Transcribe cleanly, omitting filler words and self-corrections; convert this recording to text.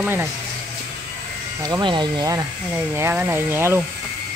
Máy này là cái máy này nhẹ nè, cái này nhẹ, cái này nhẹ luôn.